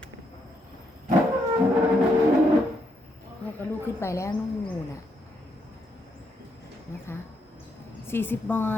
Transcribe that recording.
พ่อกับลูกขึ้นไปแล้วนู่นน่ะ นะคะ40 บาท